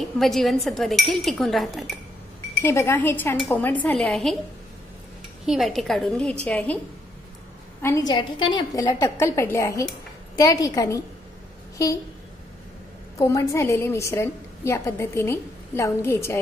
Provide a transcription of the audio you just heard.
व जीवनसत्व देखील टिकून राहतात. हे बघा, हे छान कोमट झाले आहे. ही वाटी काढून घ्यायची आहे आणि ज्या ठिकाणी आपल्याला टक्कल पडले आहे त्या ठिकाणी हे कोमट झालेले मिश्रण या पद्धतीने लावून घ्यायचे आहे.